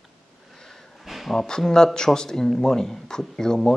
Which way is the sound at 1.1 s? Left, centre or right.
Centre.